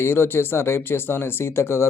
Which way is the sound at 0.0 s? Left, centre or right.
Left.